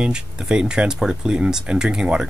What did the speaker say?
The fate and transport of pollutants, and drinking water.